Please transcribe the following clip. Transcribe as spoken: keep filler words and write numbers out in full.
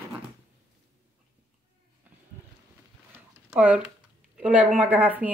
Ó, eu, eu levo uma garrafinha.